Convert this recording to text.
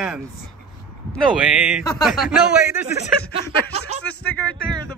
No way. No way. There's just this sticker right there. The